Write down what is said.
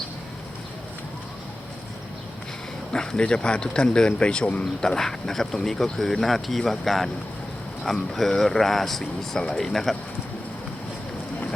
เดี๋ยวจะพาทุกท่านเดินไปชมตลาดนะครับ ตรงนี้ก็คือหน้าที่ว่าการ อำเภอราศีสไลยนะครับ